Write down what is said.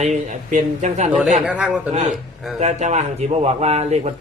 เป็นจังซั่น ตัวเลขแนวทางว่าตัวนี้ แต่ว่าหังสิบ่บอกว่าเลขวัต